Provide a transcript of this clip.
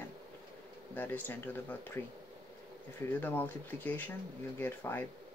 That is 10 to the power 3. If you do the multiplication, you'll get 5.